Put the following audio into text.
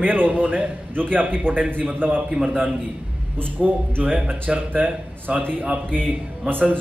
Male hormone है जो कि आपकी पोटेंसी मतलब आपकी मर्दानगी उसको जो है अच्छा रखता है, साथ ही आपकी मसल्स।